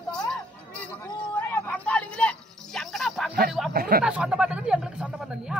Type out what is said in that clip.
இது பூரா என் பங்காளிங்களே. எங்கடா பங்காளி? அப்ப உனக்கு தான் சொந்த பந்தம், எங்களுக்கு சொந்த பந்தம் இல்லையா?